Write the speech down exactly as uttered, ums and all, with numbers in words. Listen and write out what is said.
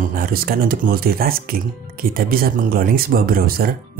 Mengharuskan untuk multitasking, kita bisa mengkloning sebuah browser.